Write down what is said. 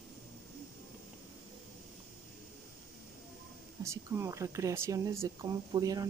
Así como recreaciones de cómo pudieron.